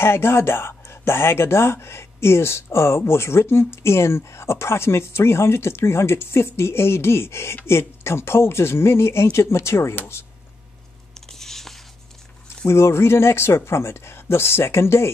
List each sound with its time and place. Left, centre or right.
0.0 s speech: left
11.1 s a sound: centre
12.6 s speech: left